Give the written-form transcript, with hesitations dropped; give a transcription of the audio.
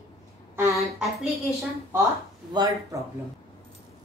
and application or word problem.